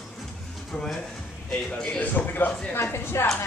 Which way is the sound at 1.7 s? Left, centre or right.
Centre.